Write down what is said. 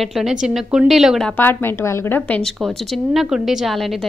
పెరట్లోనే చిన్న కుండీలో కూడా అపార్ట్మెంట్ వాళ్ళు కూడా పెంచుకోవచ్చు. చిన్న కుండీ చాలండి.